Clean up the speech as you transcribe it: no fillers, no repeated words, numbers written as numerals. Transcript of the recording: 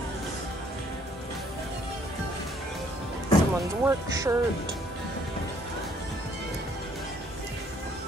Someone's work shirt.